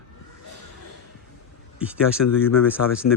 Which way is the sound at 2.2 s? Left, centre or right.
Left.